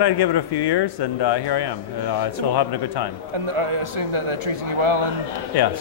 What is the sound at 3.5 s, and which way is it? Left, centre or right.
Speech, right.